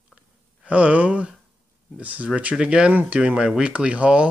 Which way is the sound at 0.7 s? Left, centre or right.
Centre.